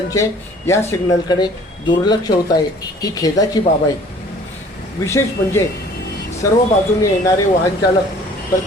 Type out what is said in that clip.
या सिग्नलकडे दुर्लक्ष होत आहे, ही खेदाची बाब आहे. विशेष म्हणजे सर्व बाजूने येणारे वाहनचालक.